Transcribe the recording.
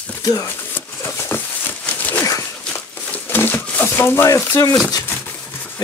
Так. Основная ценность.